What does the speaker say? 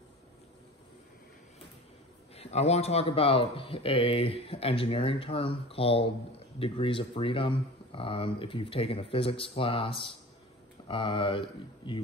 I want to talk about a engineering term called degrees of freedom. If you've taken a physics class, you